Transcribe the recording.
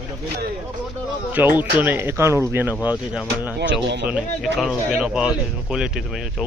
1491 રૂપિયાનો ભાવ છે આ માલના. 1491 રૂપિયાનો ભાવ છે. ક્વોલિટી તમે.